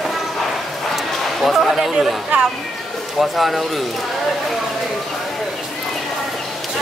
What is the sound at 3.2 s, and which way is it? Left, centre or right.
Speech, centre.